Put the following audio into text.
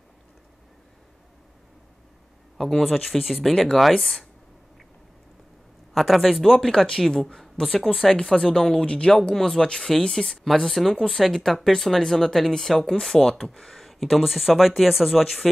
Algumas watch faces bem legais. Através do aplicativo você consegue fazer o download de algumas watch faces, mas você não consegue estar personalizando a tela inicial com foto. Então você só vai ter essas watch